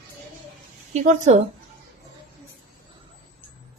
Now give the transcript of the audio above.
কি করছো?